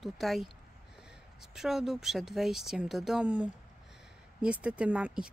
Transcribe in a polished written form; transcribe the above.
Tutaj z przodu, przed wejściem do domu. Niestety mam ich